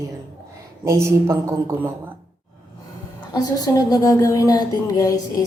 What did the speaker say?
Yun, naisipan kong gumawa. Ang susunod na gagawin natin, guys, is